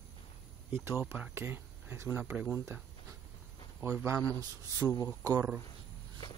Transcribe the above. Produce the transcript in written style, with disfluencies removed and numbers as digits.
¿Y todo para qué? Es una pregunta. Hoy vamos, subo, corro.